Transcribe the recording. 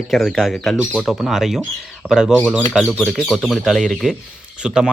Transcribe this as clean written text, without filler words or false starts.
அரைக்கிறதுக்காக கல் போட்டோம் அப்படின்னா அரையும். அப்புறம் அது போக உள்ள வந்து கல்லுப்பு இருக்குது, கொத்தமல்லி தழை இருக்குது, சுத்தமான.